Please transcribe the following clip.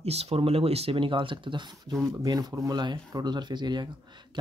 इस फॉर्मूले को इससे भी निकाल सकते थे, जो मेन फार्मूला है total surface area का। क्या?